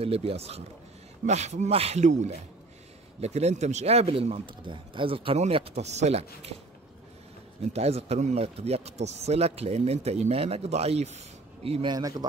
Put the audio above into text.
اللي بيسخر، محلولة. لكن انت مش قابل المنطق ده، انت عايز القانون يقتص لك، انت عايز القانون يقتص لك لأن انت إيمانك ضعيف، إيمانك ضعيف.